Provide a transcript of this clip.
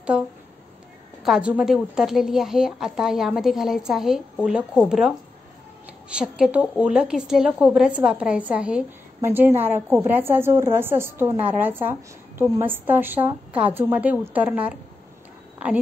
काजूमध्ये उतरलेली आहे. आता यामध्ये घालायचं आहे ओलं खोबरं. शक्यतो ओलं किसलेलं खोबरंच वापरायचं आहे, म्हणजे खोबऱ्याचा जो रस असतो नारळाचा तो मस्त असा काजूमध्ये उतरणार आणि.